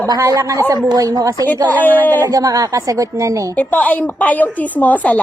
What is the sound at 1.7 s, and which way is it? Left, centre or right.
Speech, left.